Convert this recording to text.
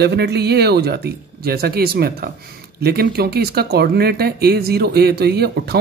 Definitely ये हो जाती जैसा कि इसमें था, लेकिन क्योंकि इसका कोऑर्डिनेट है a0 a, तो ये उठा।